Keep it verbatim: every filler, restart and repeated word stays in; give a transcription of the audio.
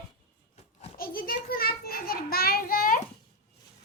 এই যে দেখুন আপনাদের বার্গার।